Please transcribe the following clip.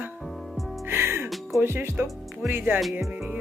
कोशिश तो पूरी जारी है मेरी।